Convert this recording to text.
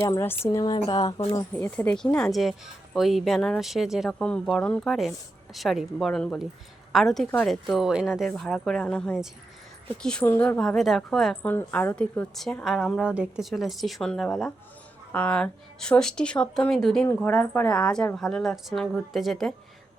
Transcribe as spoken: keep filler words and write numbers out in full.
আমরা সিনেমায় বা কোনো এতে দেখি না যে ওই বেনারসে যেরকম বরণ করে, সরি বরণ বলি, আরতি করে, তো এনাদের ভাড়া করে আনা হয়েছে। তো কি সুন্দরভাবে দেখো এখন আরতি করছে, আর আমরাও দেখতে চলে এসেছি সন্ধ্যাবেলা। আর ষষ্ঠী সপ্তমী দুদিন ঘোরার পরে আজ আর ভালো লাগছে না ঘুরতে যেতে।